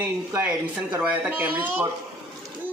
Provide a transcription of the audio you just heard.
इनका एडमिशन करवाया था कैम्ब्रिज कोर्ट।